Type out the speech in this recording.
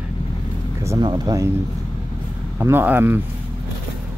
Because I'm not playing. I'm not.